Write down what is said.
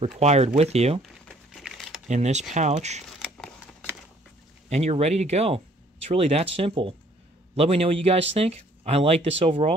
required with you in this pouch, and you're ready to go. It's really that simple. Let me know what you guys think. I like this overall.